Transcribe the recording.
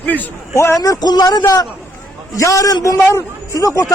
O emir kulları da yarın bunlar sizi kurtaracak.